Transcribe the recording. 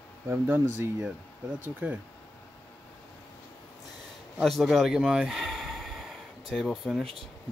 I haven't done the Z yet, but that's okay. I still got to get my table finished.